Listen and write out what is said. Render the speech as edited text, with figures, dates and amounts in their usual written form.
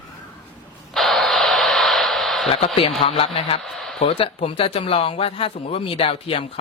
แล้วก็เตรียมพร้อมรับนะครับ ผมจะจำลองว่าถ้าสมมุติว่ามีดาวเทียม